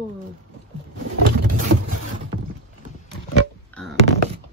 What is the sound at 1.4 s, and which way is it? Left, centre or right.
Vehicle, right.